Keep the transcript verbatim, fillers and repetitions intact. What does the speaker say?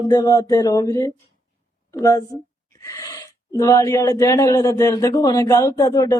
دے واسطے رہو ویرے۔ بس دیوالی والے دن اگلے دا دل دکھاؤنا غلط آ تہاڈے۔